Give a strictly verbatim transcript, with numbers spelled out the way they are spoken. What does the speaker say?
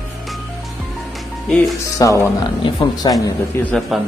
И сауна не функционирует из-за пандемии.